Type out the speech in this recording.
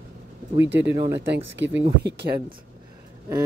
We did it on a Thanksgiving weekend.